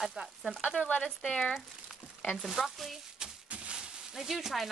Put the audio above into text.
I've got some other lettuce there and some broccoli. I do try